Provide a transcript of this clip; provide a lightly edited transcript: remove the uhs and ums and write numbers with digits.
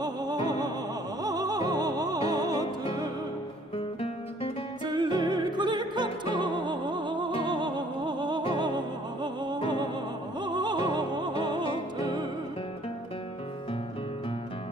Cellecole cantate.